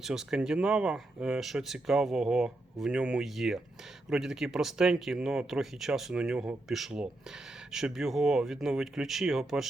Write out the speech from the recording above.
Цього скандинава, що цікавого в ньому є. Вроді такий простенький, але трохи часу на нього пішло. Щоб його відновити ключі, його перше.